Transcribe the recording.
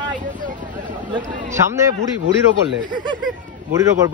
সামনে ভুড়ি, ভুড়ির ওপর লেখ, ভুড়ির ওপর।